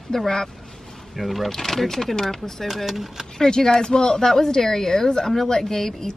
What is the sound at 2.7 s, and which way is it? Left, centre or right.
Speech, centre.